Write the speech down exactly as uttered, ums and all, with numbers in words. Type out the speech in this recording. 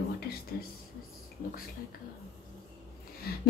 What is this? This looks like a.